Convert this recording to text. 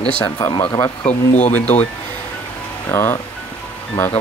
Cái sản phẩm mà các bác không mua bên tôi đó mà các.